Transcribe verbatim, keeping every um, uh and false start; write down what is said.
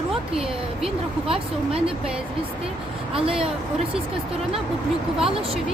Роки він рахувався у мене безвісти, але російська сторона публікувала, що він.